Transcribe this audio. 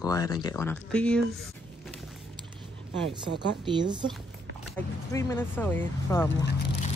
Go ahead and get one of these. All right, so I got these like 3 minutes away from.